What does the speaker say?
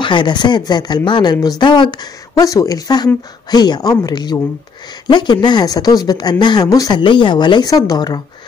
المحادثات ذات المعنى المزدوج وسوء الفهم هي أمر اليوم، لكنها ستثبت أنها مسلية وليست ضارة.